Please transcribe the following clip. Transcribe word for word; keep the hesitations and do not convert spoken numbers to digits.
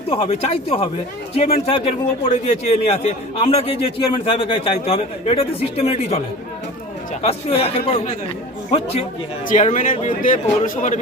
তো হবে, চাইতে হবে। চেয়ারম্যান সাহেব যেরকম ওপরে দিয়ে চেয়ে নিয়ে আসে, আমরা কে যে চেয়ারম্যান সাহেবের কাছে চাইতে হবে, এটা তো সিস্টেমেটিক চলে। কাজ তো একের পর হচ্ছে। চেয়ারম্যানের বিরুদ্ধে পৌরসভার।